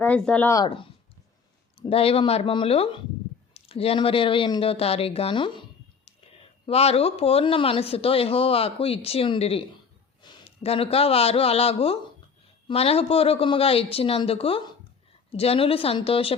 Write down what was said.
Praise the Lord. దైవ మర్మములు జనవరి 28వ తారీఖు గాను. వారు పూర్ణ మనస్సుతో యెహోవాకు ఇచ్చి ఉండిరి గనుక వారు అలాగూ మనఃపూర్వకముగా ఇచ్చినందుకు జనులు సంతోష.